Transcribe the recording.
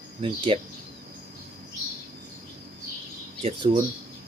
17 70